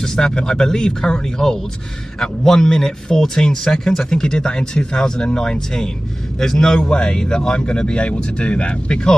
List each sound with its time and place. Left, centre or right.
0.0 s speech: centre